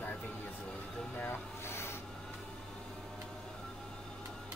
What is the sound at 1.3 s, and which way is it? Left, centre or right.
Vehicle, left.